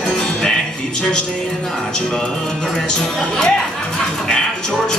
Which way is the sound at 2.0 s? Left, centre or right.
Centre.